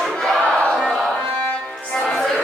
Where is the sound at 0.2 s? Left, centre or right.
Centre.